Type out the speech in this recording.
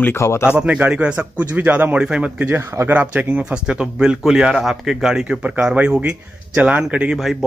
लिखा हुआ था। आप अपने गाड़ी को ऐसा कुछ भी ज्यादा मॉडिफाई मत कीजिए, अगर आप चेकिंग में फंसते हो तो बिल्कुल यार आपके गाड़ी के ऊपर कार्रवाई होगी, चालान कटेगी भाई।